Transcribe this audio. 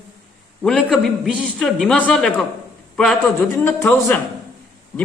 উল্লেখ্য, বিশিষ্ট ডিমাচা লেখক প্রয়াত যতীন্দ্র থাউসেন।